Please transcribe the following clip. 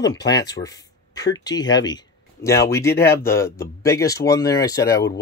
The plants were pretty heavy. Now, we did have the biggest one there. I said I would